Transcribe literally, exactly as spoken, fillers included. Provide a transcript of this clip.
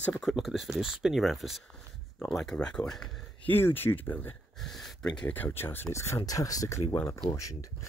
Let's have a quick look at this video. Spin you around for us. Not like a record. Huge, huge building. Bryncir Coach House, and it's fantastically well apportioned.